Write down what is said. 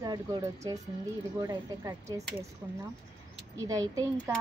Gourd కూడా వచ్చేసింది. ఇది కూడా అయితే కట్ చేసేసుకుందాం. ఇదైతే ఇంకా.